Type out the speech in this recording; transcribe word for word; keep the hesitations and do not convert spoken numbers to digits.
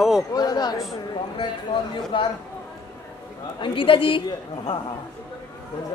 Ankita ji.